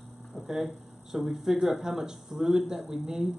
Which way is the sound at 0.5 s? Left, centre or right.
Centre.